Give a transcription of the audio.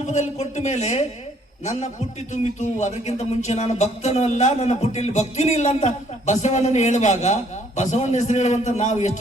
ರೂಪದಲ್ಲಿ ಕೊಟ್ಟ ಮೇಲೆ ನನ್ನ ಪುಟ್ಟಿ ತುಂಬಿತು. ಅದಕ್ಕಿಂತ ಮುಂಚೆ ನಾನು ಭಕ್ತನೂ ಅಲ್ಲ, ನನ್ನ ಪುಟ್ಟಿಯಲ್ಲಿ ಭಕ್ತಿನೂ ಇಲ್ಲ ಅಂತ ಬಸವಣ್ಣನ ಹೇಳುವಾಗ, ಬಸವಣ್ಣ ಹೆಸರು ಹೇಳುವಂತ ನಾವು ಎಷ್ಟು.